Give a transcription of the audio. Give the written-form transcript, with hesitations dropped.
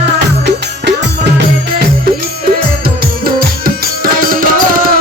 আমারে দেখিতে বন্ধু আইয়ো।